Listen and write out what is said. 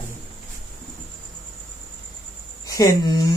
เห็น